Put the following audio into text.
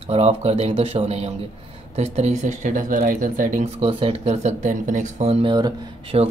और ऑफ कर देंगे तो शो नहीं होंगे। तो इस तरीके से status bar icon settings को सेट कर सकते हैं इन्फिनिक्स फ़ोन में और शो।